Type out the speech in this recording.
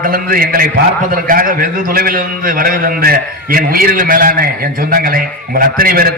இருந்து எங்களை பார்ப்பதற்காக வெகு தொலைவிலிருந்து வருகை தந்த என் உயிரிலும் மேலான என் சொந்தங்களே, உங்கள் அத்தனை பேருக்கு.